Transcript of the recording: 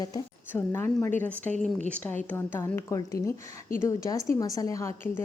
So ನಾನು ಮಾಡಿರೋ style ನಿಮ್ಗೆ ಇಷ್ಟ ಆಯಿತು ಅಂತ ಅಂದ್ಕೊಳ್ತೀನಿ. ಇದು ಜಾಸ್ತಿ ಮಸಾಲೆ ಹಾಕಿಲ್ಲದೆ.